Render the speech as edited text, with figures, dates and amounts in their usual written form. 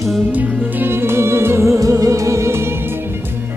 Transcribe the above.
河。